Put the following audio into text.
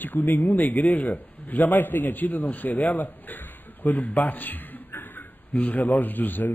Nenhum na igreja jamais tenha tido, a não ser ela, quando bate nos relógios dos anjos.